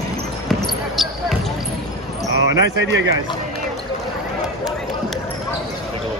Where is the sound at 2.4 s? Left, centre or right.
Right.